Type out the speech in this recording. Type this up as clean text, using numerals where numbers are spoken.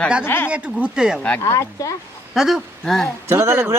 দাদুকে নিয়ে একটু ঘুরতে যাবো। আচ্ছা। দাদু। হ্যাঁ, চলো তাহলে ঘুরে।